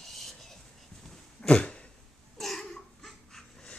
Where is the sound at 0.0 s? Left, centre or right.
Centre.